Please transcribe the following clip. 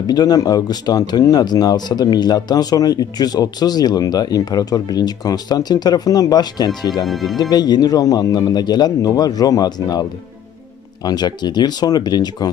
Bir dönem Augusta Antonina adını alsa da milattan sonra 330 yılında İmparator 1. Konstantin tarafından başkent ilan edildi ve Yeni Roma anlamına gelen Nova Roma adını aldı. Ancak 7 yıl sonra 1.